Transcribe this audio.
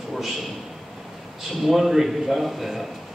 For some wondering about that.